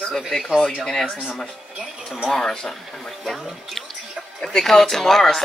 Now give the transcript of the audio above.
So if they call, you can ask them how much tomorrow or something. How much both of them. If they call tomorrow or